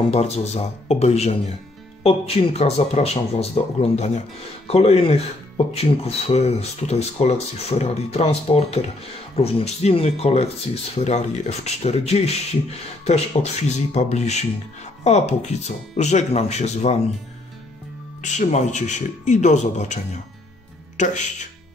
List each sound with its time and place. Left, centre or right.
0.1 s speech: left
18.2 s speech: left
21.0 s speech: left